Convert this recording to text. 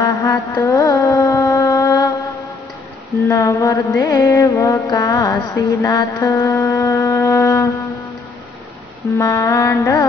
हात नवरदेव काशीनाथ. मांड.